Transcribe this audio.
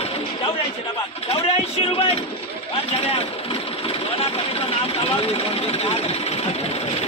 84 डबा, 84 रुपये. सोना कमी तो नाम.